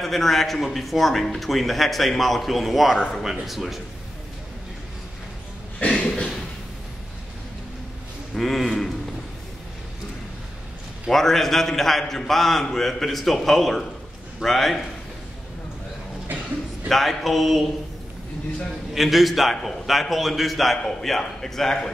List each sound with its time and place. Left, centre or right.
0.0 s a man's voice: centre
5.9 s a sound: centre
8.4 s a man's voice: centre
11.1 s a man's voice: centre
16.9 s a man's voice: centre
18.9 s a man's voice: centre